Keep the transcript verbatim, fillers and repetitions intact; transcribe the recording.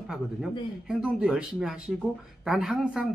하거든요. 네. 행동도 열심히 하시고 난 항상.